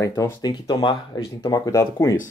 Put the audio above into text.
Então a gente tem que tomar cuidado com isso.